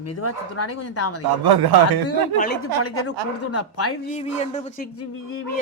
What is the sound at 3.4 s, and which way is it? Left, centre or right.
Speech, left.